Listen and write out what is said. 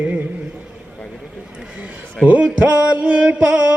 উথাল।